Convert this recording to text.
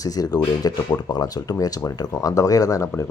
CC இருக்கக்கூடிய injector போட்டு பார்க்கலாம்னு சொல்லிட்டு முயற்சி பண்ணிட்டு இருக்கோம். அந்த வகையில் தான் என்ன பண்ணிருக்கோம்.